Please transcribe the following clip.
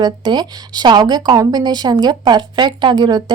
ಶಾವಿಗೆ ಕಾಂಬಿನೇಷನ್ಗೆ ಪರ್ಫೆಕ್ಟ್ ಆಗಿರುತ್ತೆ.